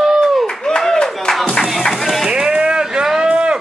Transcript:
Yeah, girl!